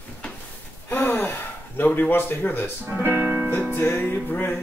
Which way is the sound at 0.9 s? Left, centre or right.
Left.